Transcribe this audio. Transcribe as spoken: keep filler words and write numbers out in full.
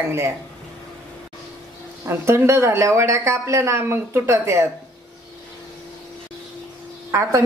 चांगल्या. आणि थंड झाल्या वड्या कापल्या ना मग तुटत यात. आता.